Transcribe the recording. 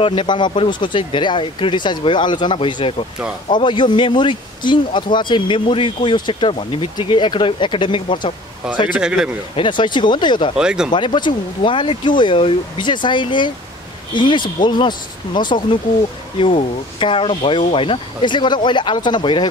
नेपालमा पनि उसको चाहिँ धेरै क्रिटिसाइज भयो, आलोचना भइसकेको। अब यो मेमोरी किङ अथवा चाहिँ मेमोरीको यो सेक्टर भन्ने बित्तिकै एकाडेमिक पर्छ, एकाडेमिक होइन, शैक्षिक हो नि त यो त। एकदम। भनेपछि उहाँले त्यो विजय शाहीले इङ्ग्लिस बोल्न नसक्नुको यो कारण भयो होइन, यसले गर्दा अहिले आलोचना भइरहेको।